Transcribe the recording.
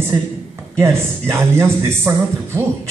Said, "Yes." Il y a alliance de sang entre vous.